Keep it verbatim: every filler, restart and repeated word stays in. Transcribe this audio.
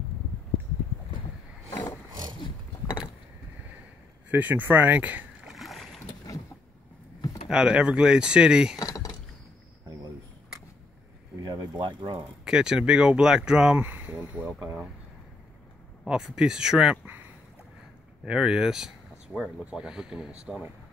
Fishing Frank out of Everglades City. Hang loose. We have a black drum. Catching a big old black drum. ten, twelve pounds. Off a piece of shrimp. There he is. I swear it looks like I hooked him in the stomach.